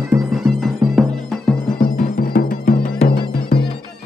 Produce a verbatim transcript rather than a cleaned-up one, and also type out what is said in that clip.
(no speech)